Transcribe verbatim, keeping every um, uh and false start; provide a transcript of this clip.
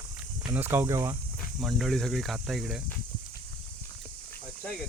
फणस खाऊ केव्हा, मंडळी सगळी खाता इकडे.